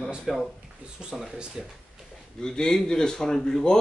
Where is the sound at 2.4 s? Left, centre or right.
Centre.